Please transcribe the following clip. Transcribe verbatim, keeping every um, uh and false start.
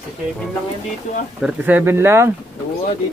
thirty-seven lang yan dito ah. thirty-seven lang. Oo ah, dito.